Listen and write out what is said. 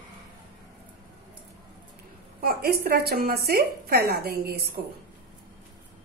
और इस तरह चम्मच से फैला देंगे इसको।